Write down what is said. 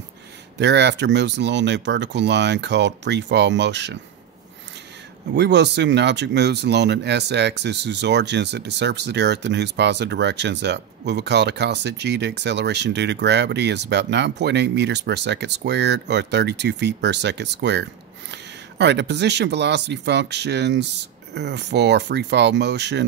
Thereafter moves along a vertical line called freefall motion. We will assume an object moves along an s-axis whose origin is at the surface of the earth and whose positive direction is up. We will call the constant g the acceleration due to gravity is about 9.8 meters per second squared or 32 feet per second squared. All right, the position velocity functions for free fall motion.